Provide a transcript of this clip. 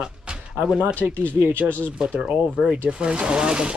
I would not take these VHSs, but they're all very different. A lot of them